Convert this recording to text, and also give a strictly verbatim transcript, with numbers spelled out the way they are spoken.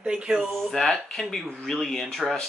They kill. That can be really interesting.